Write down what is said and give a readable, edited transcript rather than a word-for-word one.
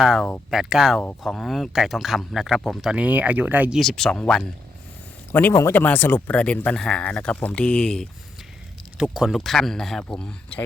989 ของไก่ทองคำนะครับผมตอนนี้อายุได้ 22 วัน วันนี้ผมก็จะมาสรุปประเด็นปัญหานะครับผมที่ ทุกคนทุกท่านนะฮะผมใช้